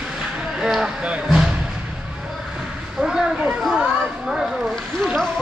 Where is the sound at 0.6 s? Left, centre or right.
Centre.